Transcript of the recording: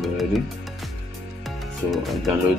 Already. So I download.